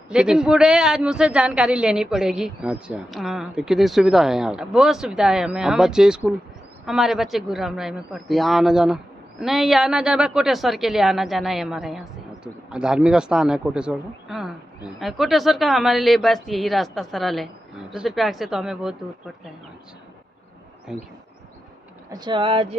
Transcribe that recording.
लेकिन बूढ़े आदमी से जानकारी लेनी पड़ेगी। अच्छा। हाँ। तो कितनी सुविधा है यहाँ? बहुत सुविधा है हमें। अब बच्चे स्कूल? हमारे बच्चे गुरु राम राय में पढ़ते हैं। यहाँ आना जाना? नहीं, ये आना जाना कोटेश्वर के लिए आना जाना है हमारे यहाँ से। तो धार्मिक स्थान है कोटेश्वर का? हाँ, कोटेश्वर का हमारे लिए बस यही रास्ता सरल है। रुद्रप्रयाग से तो हमें बहुत दूर पड़ता है। अच्छा, thank you. अच्छा, आज।